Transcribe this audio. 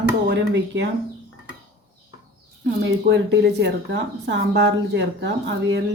തോരൻ വയ്ക്കാം, മെഴുക്കുപുരട്ടിയിൽ ചേർക്കാം, സാമ്പാറിൽ ചേർക്കാം, അവിയലിൽ.